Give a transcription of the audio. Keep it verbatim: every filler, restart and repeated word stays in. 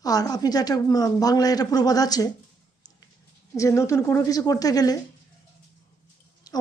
আর আপনি তো একটা বাংলায় একটা প্রবাদ আছে যে নতুন কোনো কিছু করতে গেলে।